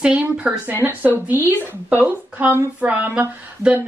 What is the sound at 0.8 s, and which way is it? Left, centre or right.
Speech, right.